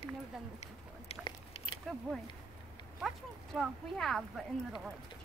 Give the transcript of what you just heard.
We've never done this before. But good boy. Watch me. Well, we have, but in little like.